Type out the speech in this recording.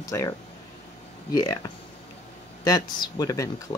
There. Yeah. That's would have been